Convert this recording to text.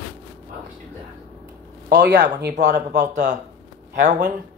Why would you do that? Oh yeah, when he brought up about the heroin.